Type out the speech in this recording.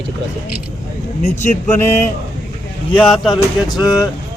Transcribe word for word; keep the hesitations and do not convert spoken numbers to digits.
चित्र असेल? निश्चितपणे या तालुक्याचं.